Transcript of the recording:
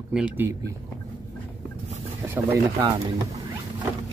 Nel TV. Kasabay na sa amin.